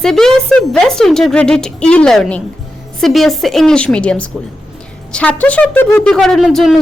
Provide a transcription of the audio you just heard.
CBSE Best Integrated E-Learning, CBSE English Medium School. ছাত্রছাত্রী ভর্তি করানোর জন্য।